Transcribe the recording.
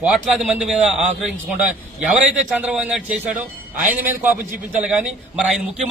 కోట్లాది మంది మీద ఆగ్రహించకుండా ఎవరైతే చంద్రబాబు నాయుడు చేశాడో ఆయన మీద కోపం చూపించాలి. కానీ మరి ఆయన ముఖ్యమంత్రి.